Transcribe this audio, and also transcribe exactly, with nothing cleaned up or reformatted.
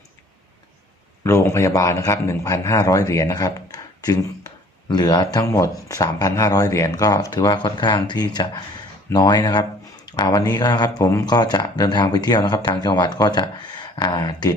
โรงพยาบาลนะครับ พันห้าร้อย เหรียญนะครับ จึง เหลือทั้งหมด สามพันห้าร้อย เหรียญก็ถือว่าค่อนข้างที่จะ น้อยนะครับ วันนี้ก็นะครับผมก็จะเดินทางไปเที่ยวนะครับต่างจังหวัดก็จะ ติด